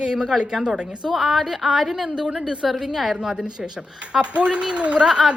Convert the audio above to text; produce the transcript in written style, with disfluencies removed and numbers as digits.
Game കളിക്കാൻ തുടങ്ങി. So Aryan എന്തുകൊണ്ടും ഡിസർവിങ് ആയിരുന്നു അതിനുശേഷം. അപ്പോഴും ഈ നൂറ.